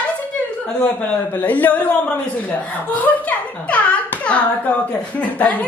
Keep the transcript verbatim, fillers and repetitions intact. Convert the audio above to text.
അത് കുഴപ്പമില്ല, കുഴപ്പമില്ല. ഇല്ല, ഒരു കോംപ്രമൈസും ഇല്ല. ആ ഓക്കെ. ആ ഓക്കെ.